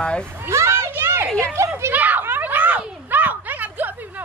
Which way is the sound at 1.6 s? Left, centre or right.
Right.